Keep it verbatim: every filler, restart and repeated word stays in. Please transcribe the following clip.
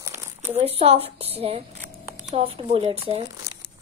देखो ये सॉफ्ट है, सॉफ्ट बुलेट्स हैं।